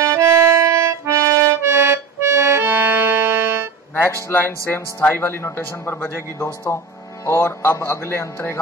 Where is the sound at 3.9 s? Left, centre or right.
Left.